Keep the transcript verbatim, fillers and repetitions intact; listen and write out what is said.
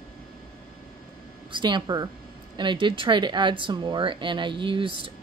stamper, and I did try to add some more, and I used